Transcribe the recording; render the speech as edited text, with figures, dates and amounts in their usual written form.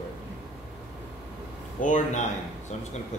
Or 9. So I'm just going to put.